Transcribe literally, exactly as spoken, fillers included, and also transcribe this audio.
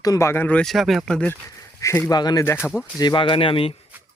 নতুন বাগান রয়েছে, আমি আপনাদের সেই বাগানে দেখাবো, যে বাগানে আমি।